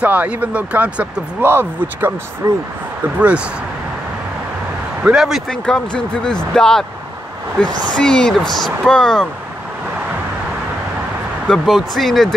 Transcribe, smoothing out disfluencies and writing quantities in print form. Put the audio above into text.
Even the concept of love, which comes through the bris. But everything comes into this dot, this seed of sperm, the Botzina